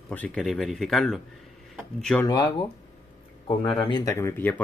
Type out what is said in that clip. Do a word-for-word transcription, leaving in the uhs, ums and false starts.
Por si queréis verificarlo. Yo lo hago con una herramienta que me pillé por